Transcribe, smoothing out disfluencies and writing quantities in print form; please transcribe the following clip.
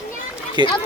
Okay.